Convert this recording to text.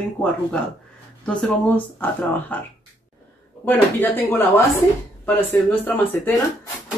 Coarrugado. Entonces vamos a trabajar. Bueno, aquí ya tengo la base para hacer nuestra macetera.